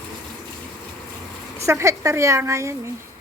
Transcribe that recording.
Isang hektarya nga yan eh.